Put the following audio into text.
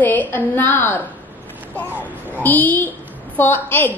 Say anar. E for egg.